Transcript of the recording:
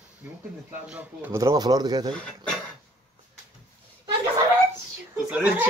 دي ممكن نتلعب بيها كورة. طب اضربها في الأرض كده تاني. ما اتكسرتش. كسرتش.